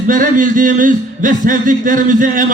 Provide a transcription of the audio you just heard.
Ezbere bildiğimiz ve sevdiklerimize.